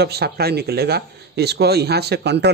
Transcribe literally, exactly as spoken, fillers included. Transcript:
जब सप्लाई निकलेगा इसको यहाँ से कंट्रोल।